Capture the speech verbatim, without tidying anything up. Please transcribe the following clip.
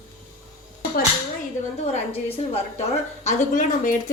பார்த்தீங்கன்னா இது வந்து ஒரு அஞ்சு விசில் வரட்டும். அதுக்குள்ளே நம்ம எடுத்து.